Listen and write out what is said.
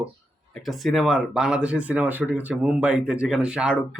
একটা সিনেমার, বাংলাদেশের সিনেমার শুটিং হচ্ছে মুম্বাইতে, যেখানে শাহরুখ।